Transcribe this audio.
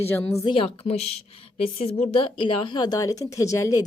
Canınızı yakmış ve siz burada ilahi adaletin tecelli